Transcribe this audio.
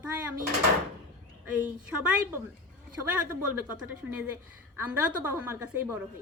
আমি এই সবাই সবাই হয়তো বলবে কথাটা শুনে যে আমরাও তো বাবা মার কাছেই বড় হই।